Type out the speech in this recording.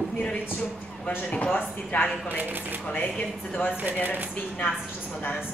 Vukmiroviću, uvaženi gosti, drage koleginice i kolege, zadovoljstvo je, vjerujem, svih nas što smo danas